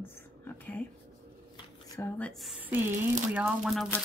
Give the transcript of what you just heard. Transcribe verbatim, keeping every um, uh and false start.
Okay, so let's see. We all want to look.